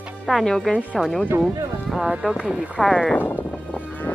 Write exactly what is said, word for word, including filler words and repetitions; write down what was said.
大牛跟小牛犊，呃，都可以一块儿。